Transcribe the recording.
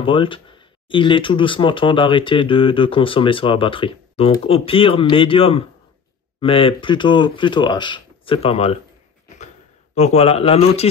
Volts. Il est tout doucement temps d'arrêter de consommer sur la batterie. Donc au pire, médium, mais plutôt H. C'est pas mal. Donc voilà, la notice.